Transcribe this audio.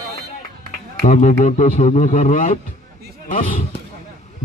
Tamo bonto saimaka right.